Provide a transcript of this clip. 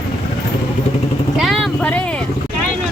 જામ ભરે.